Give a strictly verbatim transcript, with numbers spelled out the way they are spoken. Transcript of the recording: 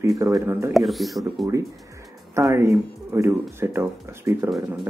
Speaker വരുന്നുണ്ട് year പീസോട് കൂടി. താഴെയും ഒരു set of speaker വരുന്നുണ്ട്.